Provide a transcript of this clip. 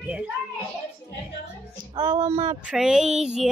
Yeah. All of my praise, yeah.